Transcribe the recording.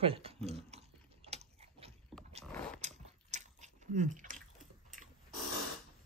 快点。嗯。